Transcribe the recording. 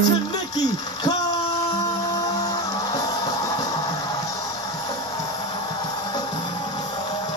Janicki Carr.